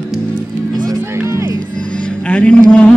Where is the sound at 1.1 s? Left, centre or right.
Right.